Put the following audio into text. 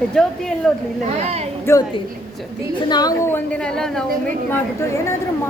ಜ್ಯೋತಿ ಎಲ್ಲೋದ್ಲು? ಇಲ್ಲ, ಜ್ಯೋತಿ. ಸೊ ನಾವು ಒಂದಿನ ಎಲ್ಲ ನಾವು ಮೀಟ್ ಮಾಡಿಬಿಟ್ಟು ಏನಾದರೂ.